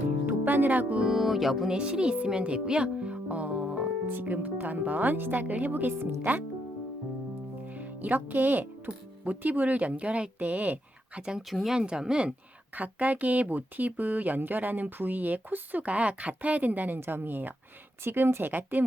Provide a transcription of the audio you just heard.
돗바늘하고 여분의 실이 있으면 되고요. 지금부터 한번 시작을 해보겠습니다. 이렇게 모티브를 연결할 때 가장 중요한 점은 각각의 모티브 연결하는 부위의 코수가 같아야 된다는 점이에요. 지금 제가 뜬